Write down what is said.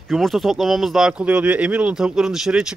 Yumurta toplamamız daha kolay oluyor. Emin olun tavukların dışarıya